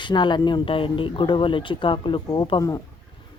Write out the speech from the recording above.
లక్షణాలన్నీ ఉంటాయండి. గొడవలు, చికాకులు, కోపము.